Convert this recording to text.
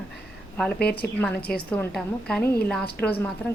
వాళ్ళ పేరు చెప్పి మనం చేస్తూ ఉంటాము. కానీ ఈ లాస్ట్ రోజు మాత్రం.